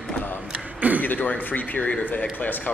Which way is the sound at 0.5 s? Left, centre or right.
Right.